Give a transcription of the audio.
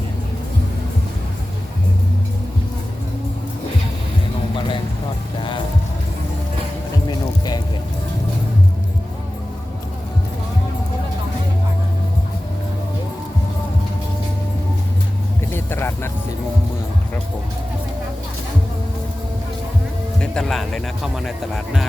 เมนูแมลงทอดจ้า อันนี้เมนูแกงเห็ด ที่นี่ตลาดนัดสี่มุมเมืองครับผม ในตลาดเลยนะ เข้ามาในตลาดหน้า